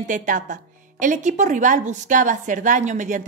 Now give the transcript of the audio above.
Etapa. El equipo rival buscaba hacer daño mediante